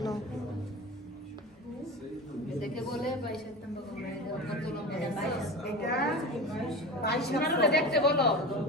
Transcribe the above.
এটাকে বলে 22 হাত লম্বা। এটা 22 দেখতে বলো।